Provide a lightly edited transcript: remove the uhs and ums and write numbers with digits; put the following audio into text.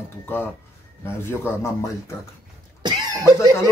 En tout cas na avion kaka nga mai kaka.